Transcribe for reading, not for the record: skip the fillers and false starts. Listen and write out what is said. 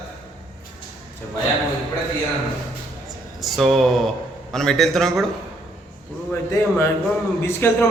So మనం ఎటు వెళ్తున్నాం ఇప్పుడు? ఇప్పుడు అయితే మాక్సిమం బీచ్కి వెళ్తున్నాం.